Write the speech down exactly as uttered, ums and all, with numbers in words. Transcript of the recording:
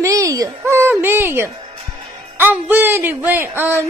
Me, me. I'm really, really, um.